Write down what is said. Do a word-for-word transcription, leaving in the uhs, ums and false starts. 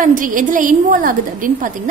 Country எதில் involve ஆகுது அப்படின்னு பார்த்தீங்கன்னா.